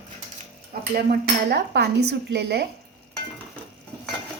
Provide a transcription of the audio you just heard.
आपल्या मटणाला पाणी सुटलेलं आहे.